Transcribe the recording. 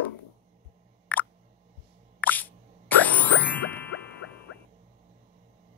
(no speech)